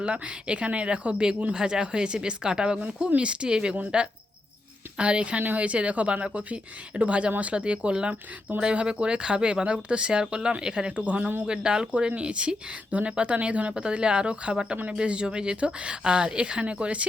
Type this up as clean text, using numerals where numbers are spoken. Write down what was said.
এখানে দেখো বেগুন ভাজা হয়েছে, বেশ কাটা বেগুন, খুব মিষ্টি এই বেগুনটা। আর এখানে হয়েছে দেখো বাঁধাকপি, একটু ভাজা মশলা দিয়ে করলাম। তোমরা এইভাবে করে খাবে। বাঁধাকপি তো শেয়ার করলাম। এখানে একটু ঘন মুগের ডাল করে নিয়েছি, ধনে পাতা নেই, ধনে পাতা দিলে আরও খাবারটা মানে বেশ জমে যেত। আর এখানে করেছি।